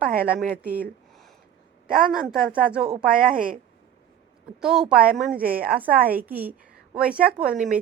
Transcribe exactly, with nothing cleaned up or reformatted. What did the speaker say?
पाहायला मिळतील. त्यानंतरचा जो उपाय आहे तो उपाय म्हणजे असा आहे की वैशाख पौर्णिमे.